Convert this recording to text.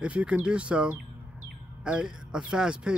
If you can do so at a fast pace.